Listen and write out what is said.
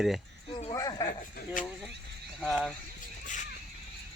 રે. એવું છે, હા.